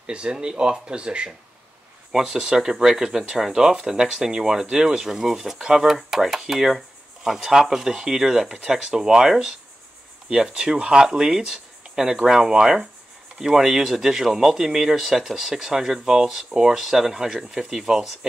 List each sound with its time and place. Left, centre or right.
0.0 s speech: centre